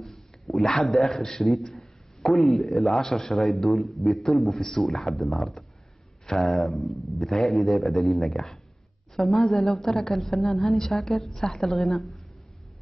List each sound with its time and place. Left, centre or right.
0.5 s a man's voice: centre
1.2 s a man's voice: centre